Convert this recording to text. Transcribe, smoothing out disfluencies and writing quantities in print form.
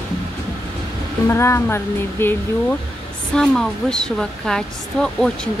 Мраморный велюр самого высшего качества, очень.